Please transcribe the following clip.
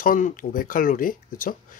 1500칼로리, 그쵸?